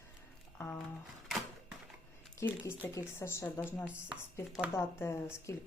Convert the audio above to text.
Кількість таких саше должна співпадати з кількістю.